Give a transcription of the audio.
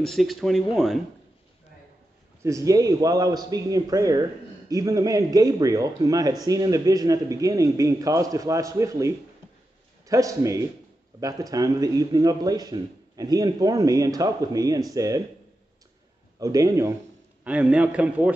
6:21. It says, yea, while I was speaking in prayer, even the man Gabriel, whom I had seen in the vision at the beginning, being caused to fly swiftly, touched me about the time of the evening oblation. And he informed me and talked with me and said, O Daniel, I am now come forth.